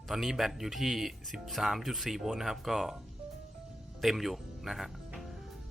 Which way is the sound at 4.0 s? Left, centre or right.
Centre.